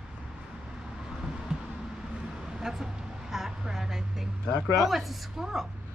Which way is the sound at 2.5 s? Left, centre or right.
Centre.